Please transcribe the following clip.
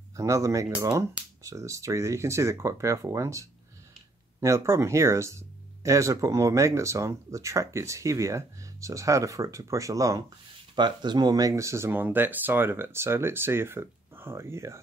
Another magnet on, so there's three there. You can see they're quite powerful ones. Now the problem here is, as I put more magnets on, the truck gets heavier, so it's harder for it to push along, but there's more magnetism on that side of it. So let's see if it, oh yeah,